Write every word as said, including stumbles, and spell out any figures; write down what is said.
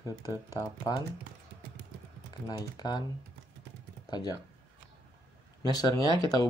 Ketetapan kenaikan pajak. Measurenya kita